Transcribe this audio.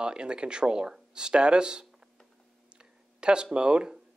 in the controller. Status, test mode.